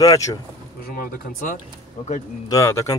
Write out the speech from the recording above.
Передачу. Выжимаем до конца. Пока, да, до конца.